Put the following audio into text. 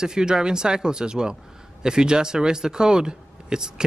A few driving cycles as well. If you just erase the code, it can